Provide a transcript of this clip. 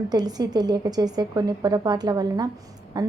తెలిసి తెలియక చేసే కొన్ని పొరపాట్ల వలన.